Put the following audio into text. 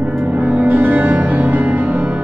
(no speech)